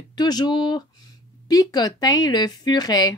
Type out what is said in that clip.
Toujours Picotin le furet.